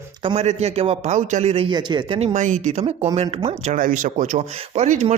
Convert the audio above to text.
તમારે ત્યાં કેવા ભાવ ચાલી રહ્યા છે તેની માહિતી તમે કોમેન્ટમાં જણાવી શકો છો. ફરી જ.